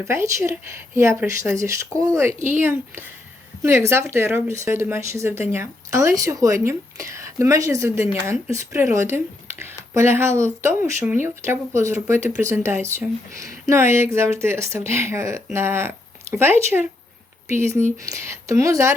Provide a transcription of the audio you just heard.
Вечір, я прийшла зі школи і, ну, як завжди, я роблю своє домашнє завдання. Але сьогодні домашнє завдання з природи полягало в тому, що мені треба було зробити презентацію. Ну, а я, як завжди, оставляю на вечір пізній, тому зараз.